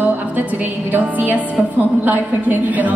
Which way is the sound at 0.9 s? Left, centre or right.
Right.